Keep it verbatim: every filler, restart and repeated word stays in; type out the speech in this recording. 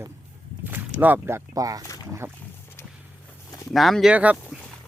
รอบดักปลานะครับ น้ำเยอะครับ